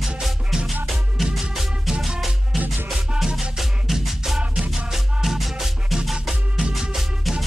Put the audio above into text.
(no speech)